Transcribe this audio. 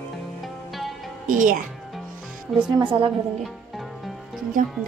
ये अब इसमें मसाला भर देंगे। चल जाओ।